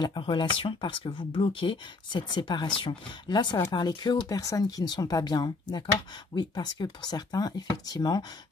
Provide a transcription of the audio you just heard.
relation parce que vous bloquez cette séparation. Là, ça va parler que aux personnes qui ne sont pas bien, d'accord? Oui, parce que pour certains, effectivement,